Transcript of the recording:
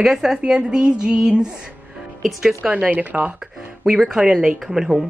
I guess that's the end of these jeans. It's just gone 9 o'clock. We were kind of late coming home.